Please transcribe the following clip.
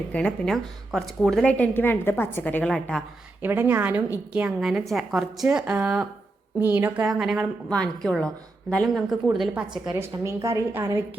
എടുക്കുകയാണ്. പിന്നെ കുറച്ച് കൂടുതലായിട്ട് എനിക്ക് വേണ്ടത് പച്ചക്കറികളാട്ടാ. ഇവിടെ ഞാനും ഇക്ക അങ്ങനെ കുറച്ച് മീനൊക്കെ അങ്ങനെ ഞങ്ങൾ വാങ്ങിക്കുള്ളൂ. എന്തായാലും ഞങ്ങൾക്ക് കൂടുതൽ പച്ചക്കറി ഇഷ്ടം. മീൻ കറി അങ്ങനെ വെക്കുക.